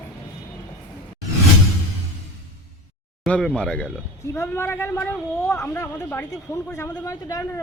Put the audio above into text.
কিভাবে মারা গেল? কিভাবে মারা গেল মানে ও আমরা আমাদের বাড়িতে ফোন করেছি, আমাদের বাড়িতে ডায়মন্ড।